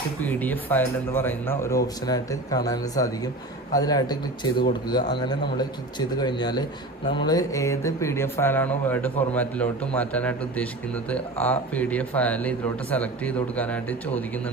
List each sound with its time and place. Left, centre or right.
0.2 s a man's voice: centre